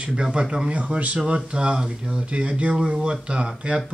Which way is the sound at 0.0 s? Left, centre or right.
Centre.